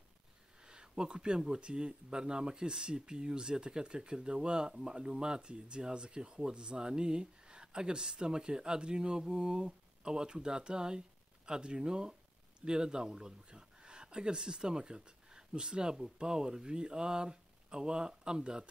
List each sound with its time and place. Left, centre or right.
0.6 s speech: centre